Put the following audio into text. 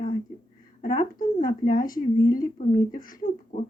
Раптом на пляжі Віллі помітив шлюпку.